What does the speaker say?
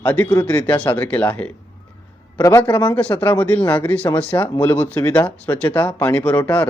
अधिकृतरित्या सादर केला आहे. प्रभाग क्रमांक 17मधील नागरी समस्या, मूलभूत सुविधा, स्वच्छता, पाणीपुरवठा.